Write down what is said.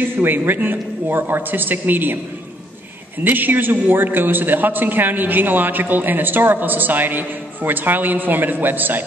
Through a written or artistic medium. And this year's award goes to the Hudson County Genealogical and Historical Society for its highly informative website.